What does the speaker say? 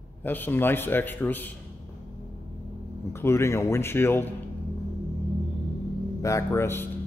Has some nice extras, including a windshield, backrest.